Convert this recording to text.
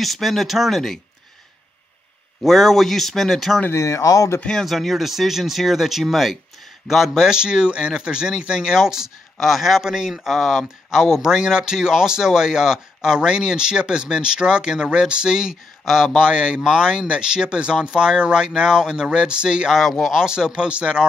Spend eternity? Where will you spend eternity? And it all depends on your decisions here that you make. God bless you. And if there's anything else happening, I will bring it up to you. Also, a Iranian ship has been struck in the Red Sea by a mine. That ship is on fire right now in the Red Sea. I will also post that article.